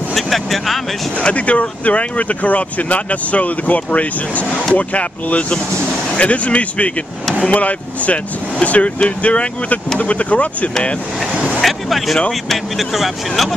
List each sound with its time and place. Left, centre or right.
0.1 s speech: centre
1.2 s speech: left
11.3 s vehicle: right
11.6 s speech: centre